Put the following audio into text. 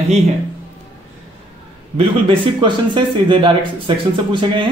नहीं है। बिल्कुल बेसिक क्वेश्चन है, सीधे डायरेक्ट सेक्शन से पूछे गए हैं।